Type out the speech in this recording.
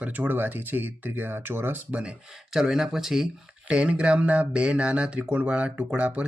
પર જોડવાથી છે એ ચોરસ બને. ચાલો, એના પછી 10 ગ્રામના બે નાના ત્રિકોણવાળા ટુકડા પર.